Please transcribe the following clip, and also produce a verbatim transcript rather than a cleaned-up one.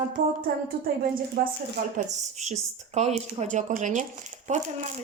Potem tutaj będzie chyba z Herbal Pets wszystko, jeśli chodzi o korzenie. Potem mamy